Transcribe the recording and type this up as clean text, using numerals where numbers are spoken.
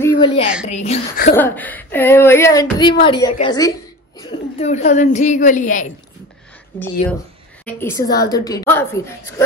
वाली एंट्री। ए वही एंट्री मारी है कैसी? 2003 वाली है। जियो इस साल तो ठीक फिर।